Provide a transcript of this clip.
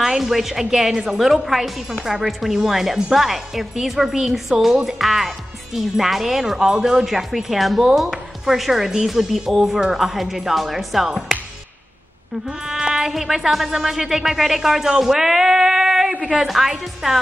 Which again is a little pricey from Forever 21, but if these were being sold at Steve Madden or Aldo, Jeffrey Campbell, for sure these would be over $100. So I hate myself and someone should take my credit cards away because I just found